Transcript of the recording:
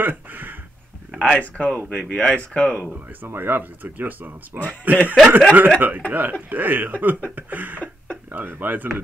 Ice cold, baby. Ice cold. Like somebody obviously took your son's spot. Like, god damn. Y'all invited him to